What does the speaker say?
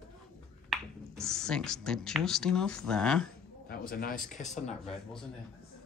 60, just enough there. That was a nice kiss on that red, wasn't it?